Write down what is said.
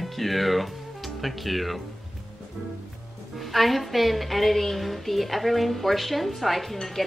Thank you. Thank you. I have been editing the Everlane portion so I can get